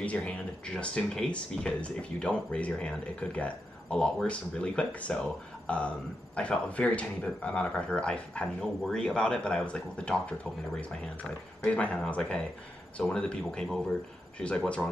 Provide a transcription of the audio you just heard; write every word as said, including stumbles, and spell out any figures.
Raise your hand just in case, because if you don't raise your hand, it could get a lot worse really quick. So um, I felt a very tiny bit amount of pressure. I had no worry about it, but I was like, well, the doctor told me to raise my hand. So I raised my hand and I was like, hey. So one of the people came over. She's like, what's wrong?